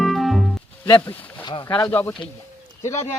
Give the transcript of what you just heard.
લે ભાઈ, ખરાબ જોબો થઈ ગયા. કેટલા થયા?